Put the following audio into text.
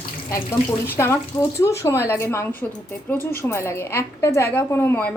একদম পরিষ্কার। আমার প্রচুর সময় লাগে মাংস ধুতে, প্রচুর সময় লাগে, একটা জায়গাও কোনো ময়লা।